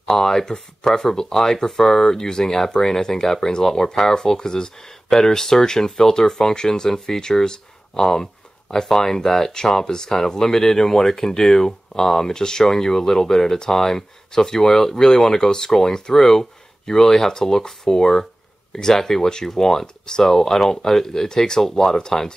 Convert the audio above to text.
I prefer using AppBrain. I think AppBrain's a lot more powerful because there's better search and filter functions and features. I find that Chomp is kind of limited in what it can do. It's just showing you a little bit at a time. So if you really want to go scrolling through, you really have to look for exactly what you want. So it takes a lot of time to